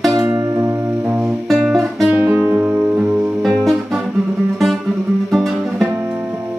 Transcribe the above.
(no speech)